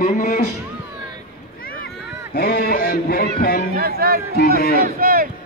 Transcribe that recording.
English. Hello and welcome to the